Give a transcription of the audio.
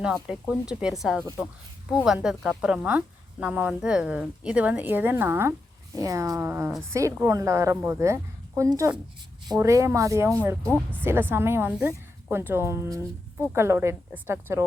இன்னும் அப்படியே கொஞ்சம் பெருசாகட்டும். பூ வந்ததுக்கப்புறமா நம்ம வந்து இது வந்து எதுனா சீட் க்ரோனில் வரும்போது கொஞ்சம் ஒரே மாதிரியாகவும் இருக்கும். சில சமயம் வந்து கொஞ்சம் பூக்களோட ஸ்ட்ரக்சரோ.